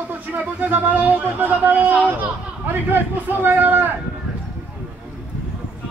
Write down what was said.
Točíme, pojďme za balón, pojďme za balón! A rychle, posouvej, ale!